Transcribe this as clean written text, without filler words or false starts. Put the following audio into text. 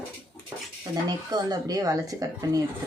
அந்த நெக்கை வந்து அப்படியே வளைச்சி கட் பண்ணி எடுத்து.